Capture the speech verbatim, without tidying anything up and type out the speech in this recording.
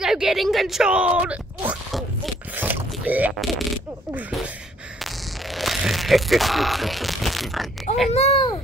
I'm getting controlled. Oh no!